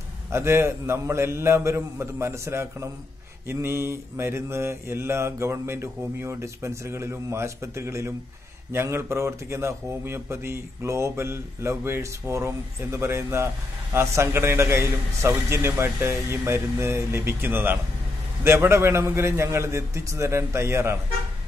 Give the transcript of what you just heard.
അത് നമ്മളെല്ലാവരും അത് മനസ്സിലാക്കണം. ഇന്നീ മരുന്ന് എല്ലാ ഗവൺമെൻറ് ഹോമിയോ ഡിസ്പെൻസറികളിലും ആശുപത്രികളിലും ഞങ്ങൾ പ്രവർത്തിക്കുന്ന homeopathy global lovers forum എന്ന് പറയുന്ന ആ സംഘടനയുടെ കയ്യിലും സൗജന്യമായിട്ട് ഈ മരുന്ന് ലഭിക്കുന്നതാണ്. ഇതെവിടെ വേണമെങ്കിലും ഞങ്ങളിത് എത്തിച്ചു തരാൻ തയ്യാറാണ്.